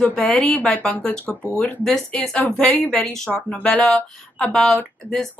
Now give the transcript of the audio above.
Dopaheri by Pankaj Kapur. This is a very, very short novella about this